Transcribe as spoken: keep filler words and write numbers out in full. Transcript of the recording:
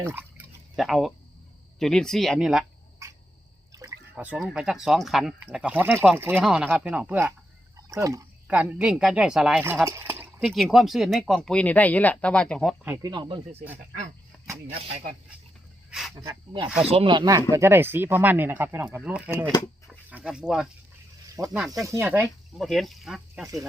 จะเอา จุลินทรีย์อันนี้ละ ผสมลงไปจักสองขัน แล้วก็หดในกองปุ๋ยเฮานะครับ พี่น้องเพื่อ เพิ่มการเร่งการย่อยสลายนะครับ ที่กินความชื้นในกองปุ๋ยนี่ได้อยู่แหละแต่ว่าจะหดให้พี่น้องเบิ่งซื่อๆนะครับอ้าวนี่ยับไปก่อน นะครับเมื่อผสมแล้วน้ำก็จะได้สีประมาณนี้นะครับ พี่น้องก็ลดไปเลย อ่ะกับบัว หดน้ำจักเหียใส่บ่เห็นอ่ะจังซี่ละ